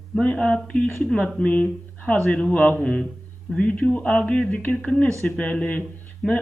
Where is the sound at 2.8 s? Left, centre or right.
Centre.